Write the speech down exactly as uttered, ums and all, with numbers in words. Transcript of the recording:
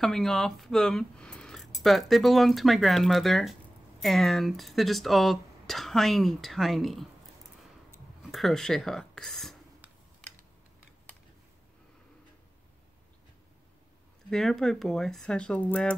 Coming off them, but they belong to my grandmother, and they're just all tiny, tiny crochet hooks. They're by Boy, size eleven.